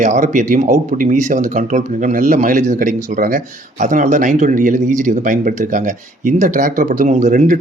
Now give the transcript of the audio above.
ஆர்பிஎத்தையும் அவுட்புட்டையும் ஈஸியாக வந்து கண்ட்ரோல் பண்ணிக்கலாம். நல்ல மைலேஜ் வந்து கிடைக்கும்னு சொல்கிறாங்க. அதனால தான் 920 DL EGT வந்து பயன்படுத்திருக்காங்க. இந்த டிராக்டரை பொறுத்தவரை உங்களுக்கு ரெண்டு.